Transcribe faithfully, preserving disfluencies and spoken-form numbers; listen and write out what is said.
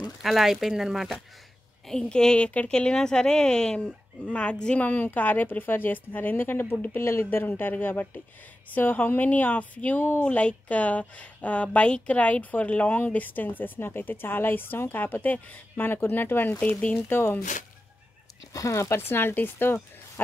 అలా అయిపోయిందనమాట. ఇంకే ఎక్కడికి వెళ్ళినా సరే మ్యాక్సిమం కారే ప్రిఫర్ చేస్తున్నారు, ఎందుకంటే బుడ్డి పిల్లలు ఇద్దరు ఉంటారు కాబట్టి. So how many of you like bike ride for long distances? నాకైతే చాలా ఇష్టం. కాకపోతే మనకున్నటువంటి దీంతో పర్సనాలిటీస్తో.